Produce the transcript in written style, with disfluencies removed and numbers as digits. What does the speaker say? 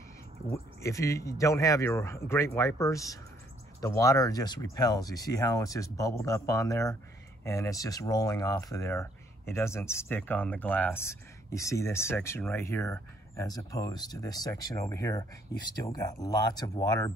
If you don't have your great wipers, the water just repels. You see how it's just bubbled up on there and it's just rolling off of there. It doesn't stick on the glass. You see this section right here as opposed to this section over here. You've still got lots of water.